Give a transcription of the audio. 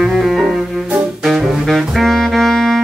(no speech)